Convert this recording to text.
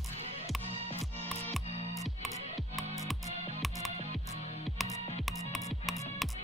(no speech)